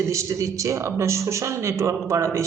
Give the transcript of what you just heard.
দৃষ্টি দিচ্ছে, আপনার সোশ্যাল নেটওয়ার্ক বাড়াবে।